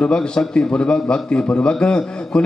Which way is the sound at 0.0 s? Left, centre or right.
Left.